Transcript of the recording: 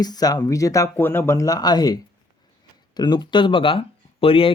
चा विजेता कोण बनला आहे? तर नुकतंच बघा, पर्याय.